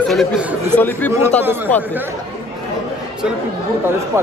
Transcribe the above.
S-a lipit burta de spate. S-a lipit burta de spate.